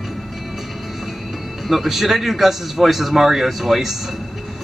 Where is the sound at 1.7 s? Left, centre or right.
Centre.